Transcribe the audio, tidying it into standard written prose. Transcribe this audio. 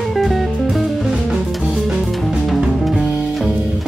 (no speech)